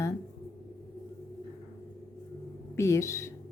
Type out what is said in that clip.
1.